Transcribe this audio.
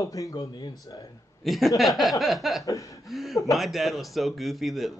Pink on the inside. My dad was so goofy that